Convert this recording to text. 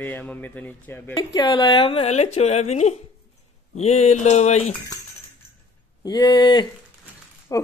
Mummy तो नीचे अभी क्या लाया मैं, अरे सोयाबीन ये लो भाई ये।